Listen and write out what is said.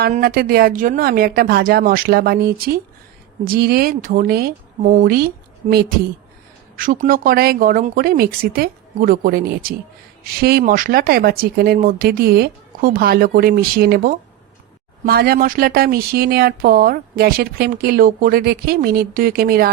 রান্নাতে দেওয়ার জন্য আমি একটা ভাজা মশলা বানিয়েছি। জিরে, ধনে, মৌরি, মেথি শুকনো কড়াইয়ে গরম করে মিক্সিতে গুঁড়ো করে নিয়েছি। সেই মশলাটা এবার চিকেনের মধ্যে দিয়ে খুব ভালো করে মিশিয়ে নেব। ভাজা মশলাটা মিশিয়ে নেওয়ার পর গ্যাসের ফ্লেমকে লো করে রেখে মিনিট দুয়েক আমি।